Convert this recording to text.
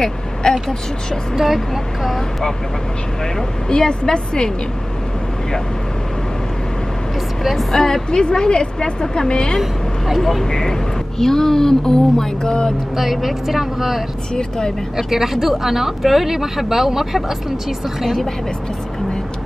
طيب شو اسمه؟ Dark mocha. Okay، بدك شيء غيره؟ Yes، بس ثانية. Yeah. اسبريسو. Please وحدة اسبريسو كمان. Okay. Yum، oh my God. طيبة كثير، عم بغار. كثير طيبة. Okay، رح دوق أنا. Probably ما بحبها وما بحب أصلا شيء سخن. كثير بحب اسبريسو كمان.